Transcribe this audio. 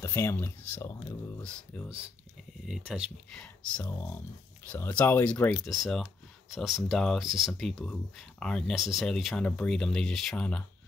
The family. So it touched me. So it's always great to sell some dogs to some people who aren't necessarily trying to breed them. They're just trying to